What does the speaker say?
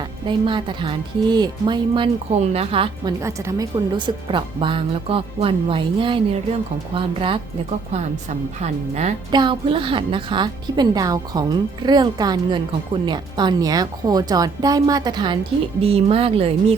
ได้มาตรฐานที่ไม่มั่นคงนะคะ มันก็อาจจะทำให้คุณรู้สึกเปราะบาง แล้วก็หวั่นไหวง่ายในเรื่องของความรัก แล้วก็ความสัมพันธ์นะ ดาวพฤหัสนะคะ ที่เป็นดาวของเรื่องการเงินของคุณเนี่ย ตอนนี้โคจรได้มาตรฐานที่ดีมากเลยมี